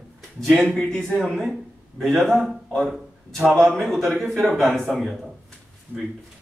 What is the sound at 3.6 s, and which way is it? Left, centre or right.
A man's voice, centre.